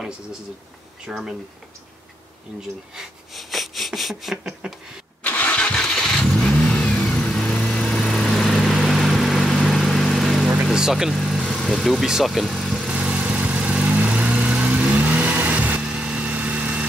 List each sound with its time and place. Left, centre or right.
1.0 s speech: centre
2.9 s speech: centre
5.2 s vehicle: left
8.0 s lawn mower: centre
8.6 s vehicle: centre
10.5 s vehicle: centre
11.5 s speech: centre
12.9 s vehicle: centre